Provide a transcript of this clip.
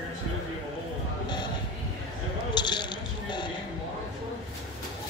And by the way, did I mention we have a game tomorrow for?